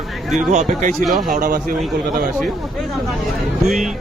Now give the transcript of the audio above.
দীর্ঘ অপেক্ষায় ছিল হাওড়াবাসী এবং কলকাতাবাসী। দুই।